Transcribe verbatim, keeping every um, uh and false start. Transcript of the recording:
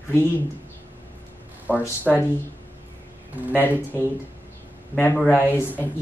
Read or study, meditate, memorize, and